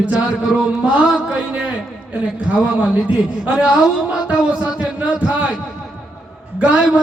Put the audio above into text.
વિચાર કરો, માં કહીને એને ખાવામાં લીધી અને આવું માતાઓ સાથે ન થાય. ગાય.